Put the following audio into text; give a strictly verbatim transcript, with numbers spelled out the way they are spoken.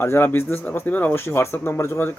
আর যারা business purpose নেবেন, অবশ্যই হোয়াটসঅ্যাপ নাম্বারে যোগাযোগ।